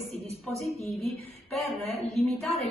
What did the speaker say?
Dispositivi per limitare.